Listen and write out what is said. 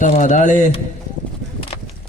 ಉತ್ತಮ ದಾಳಿ.